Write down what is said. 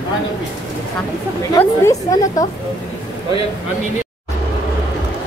What's this? Ano to? Royal, mini.